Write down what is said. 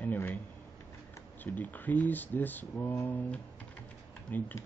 Anyway, to decrease this wall, we need to